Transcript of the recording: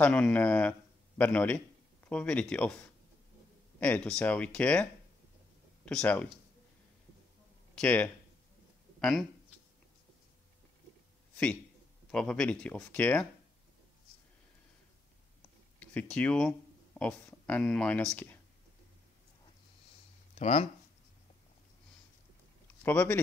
قانون برنولي، probability of A تساوي K تساوي K N في probability of K في Q of N minus K. تمام. Probability.